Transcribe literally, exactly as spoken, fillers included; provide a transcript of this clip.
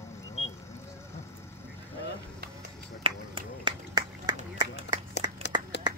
Huh? The second one in a row.